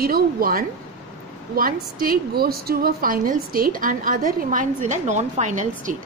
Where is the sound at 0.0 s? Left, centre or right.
Right.